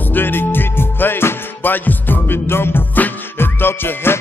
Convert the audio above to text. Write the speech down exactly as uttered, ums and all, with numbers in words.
Steady getting paid by you stupid dumb freaks and thought you had.